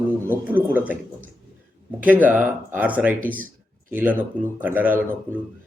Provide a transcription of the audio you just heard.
నొప్పులు కూడా తగ్గిపోతాయి. ముఖ్యంగా ఆర్థరైటిస్, కీళ్ళ నొప్పులు, కండరాల నొప్పులు.